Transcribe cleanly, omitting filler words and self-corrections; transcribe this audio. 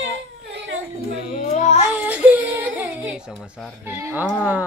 Mie sama sarden. Ah.